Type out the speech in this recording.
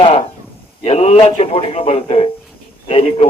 ಎಲ್ಲ ಚಟುವಟಿಕೆಗಳು ಬರುತ್ತವೆ. ದೈಹಿಕ.